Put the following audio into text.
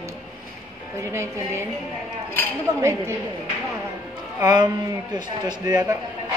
Pwede 19 din? Ano bang 19? Anong araw? Tuesday yata.